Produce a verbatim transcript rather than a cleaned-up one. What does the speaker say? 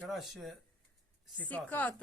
Краще сікатором.